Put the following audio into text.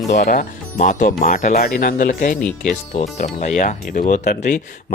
ద్వారా మాతో మాట్లాడినందులకై నీకే స్తోత్రములయ్యా. ఇదిగో తండ్రి,